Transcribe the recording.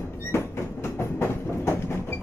(no speech)